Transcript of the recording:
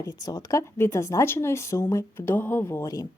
Відсотка від зазначеної суми в договорі.